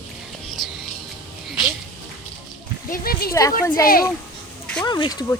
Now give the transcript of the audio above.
দেখবে। তো এখন যাই হোক, কোনো বৃষ্টি পড়ছে।